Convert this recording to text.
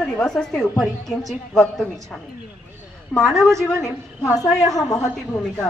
दिवसस्य उपरि किञ्चित् वक्तुमिच्छामि। मानवजीवने भाषायाः महती भूमिका।